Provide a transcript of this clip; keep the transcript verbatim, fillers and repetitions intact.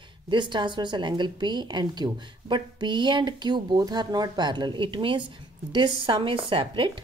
This transversal angle P and Q. But P and Q both are not parallel. It means this sum is separate.